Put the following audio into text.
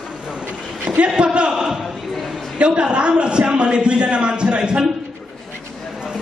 एकपटक एउटा राम र श्याम भन्ने दुईजना मान्छे रहेछन्।